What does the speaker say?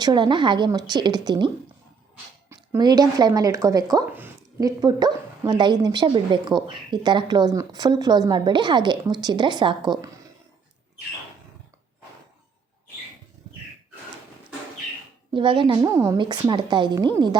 ಮುಚ್ಚಳನ ಹಾಗೆ ಮುಚ್ಚಿ ಇಡ್ತೀನಿ. ಮೀಡಿಯಮ್ ಫ್ಲೇಮಲ್ಲಿ ಇಟ್ಕೋಬೇಕು. ಇಟ್ಬಿಟ್ಟು ಒಂದು 5 ನಿಮಿಷ ಬಿಡಬೇಕು. ಈ ಥರ ಫುಲ್ ಕ್ಲೋಸ್ ಮಾಡಬೇಡಿ, ಹಾಗೆ ಮುಚ್ಚಿದರೆ ಸಾಕು. ಇವಾಗ ನಾನು ಮಿಕ್ಸ್ ಮಾಡ್ತಾಯಿದ್ದೀನಿ. ನಿಧಾನ.